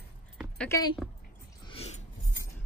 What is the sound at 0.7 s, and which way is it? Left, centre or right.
Speech, centre.